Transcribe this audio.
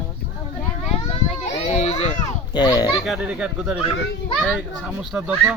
এই যে। রেকাট রেকাট কোথায় রেকাট? এই চামচটা দত।